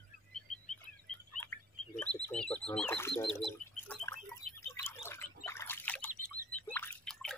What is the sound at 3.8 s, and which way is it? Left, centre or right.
Pig, centre.